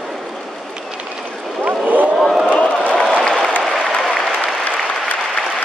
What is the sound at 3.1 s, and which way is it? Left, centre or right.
Applause, centre.